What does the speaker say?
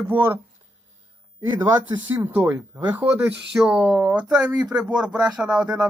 Прибор і 27 той. Виходить, що оцей мій прибор бреше на 1.